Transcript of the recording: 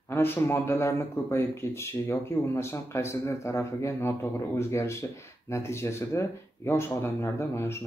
Ana shu moddalarni ko'payib ketishi yoki bo'lmasam qaysidir tarafiga noto'g'ri o'zgarishi natijasida yosh odamlarda mana shunaqa.